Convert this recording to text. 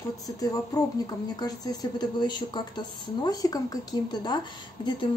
Вот с этого пробника, мне кажется, если бы это было еще как-то с носиком каким-то, да, где ты